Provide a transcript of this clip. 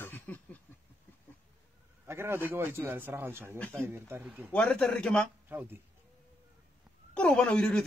A ke re Gaode ke wa itse o na le seraganshwane, be re ta re ke. Wa re tla re ke mang? Gaode. Kore o bona o ire dilo.